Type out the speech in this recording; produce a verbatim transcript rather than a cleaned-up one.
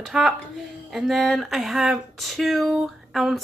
Top, and then I have two ounce.